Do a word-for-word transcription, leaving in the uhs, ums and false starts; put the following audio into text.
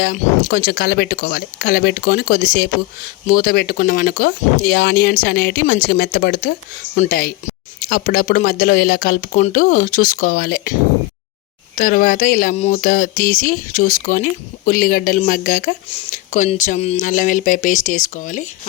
కొంచెం కలబెట్టుకోవాలి. కలబెట్టుకొని కొద్దిసేపు మూత పెట్టుకున్నాం అనుకో, ఈ ఆనియన్స్ అనేటివి మంచిగా మెత్తబడుతూ ఉంటాయి. అప్పుడప్పుడు మధ్యలో ఇలా కలుపుకుంటూ చూసుకోవాలి. తర్వాత ఇలా మూత తీసి చూసుకొని ఉల్లిగడ్డలు మగ్గాక కొంచెం అల్లం వెల్లిపాయ పేస్ట్ వేసుకోవాలి.